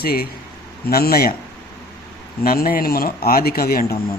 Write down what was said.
నన్నయ్య. నన్నయ్యని మనం ఆది కవి అంటాం అన్నమాట.